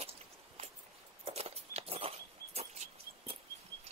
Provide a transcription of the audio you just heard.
(no speech)